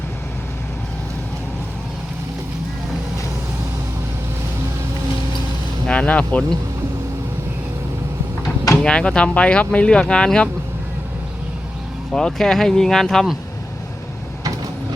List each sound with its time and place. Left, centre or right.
5.9 s speech: centre
8.8 s speech: centre
12.1 s speech: centre